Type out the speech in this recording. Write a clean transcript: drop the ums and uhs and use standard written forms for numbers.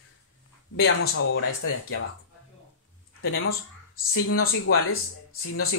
Veamos ahora esta de aquí abajo. Tenemos signos iguales,